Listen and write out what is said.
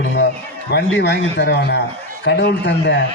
வண்டி வாங்கி தர வேணாம், கடவுள் தந்த.